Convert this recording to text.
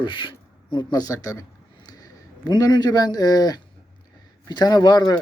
Unutmazsak tabi. Bundan önce ben bir tane vardı.